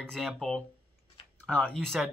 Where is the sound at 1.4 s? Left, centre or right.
Left.